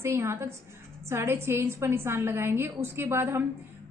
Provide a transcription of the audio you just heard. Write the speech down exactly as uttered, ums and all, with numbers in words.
से यहाँ तक साढ़े छह इंच पर निशान लगाएंगे। उसके बाद हम।